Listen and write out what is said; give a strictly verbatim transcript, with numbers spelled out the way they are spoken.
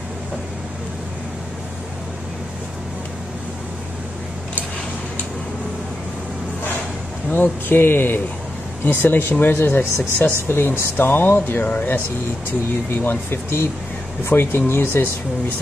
Okay, Installation Wizard has successfully installed your S E E two U V one fifty. Before you can use this,